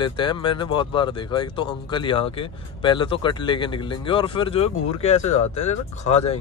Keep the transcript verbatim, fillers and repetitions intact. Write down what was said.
लेते हैं। मैंने बहुत बार देखा, एक तो अंकल यहाँ के पहले तो कट लेके निकलेंगे और फिर जो है घूर के ऐसे जाते हैं जैसे खा जाएंगे।